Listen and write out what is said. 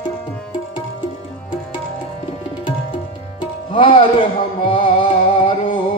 हर हमारो।